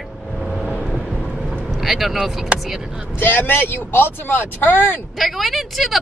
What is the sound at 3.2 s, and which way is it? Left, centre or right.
Speech, left.